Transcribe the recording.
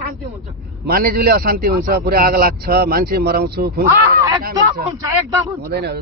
मान्यज्यूले अशान्ति हुन्छ, पुरै आगो लाग्छ, मान्छे मराउँछु, खुन एकदम हुन्छ, एकदम हुन्छ। हुँदैन।